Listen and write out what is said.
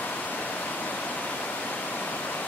(no speech)